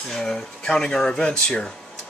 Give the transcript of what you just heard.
Counting our events here.